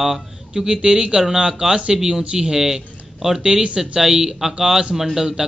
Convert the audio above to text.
क्योंकि तेरी करुणा आकाश से भी ऊंची है और तेरी सच्चाई आकाश मंडल तक।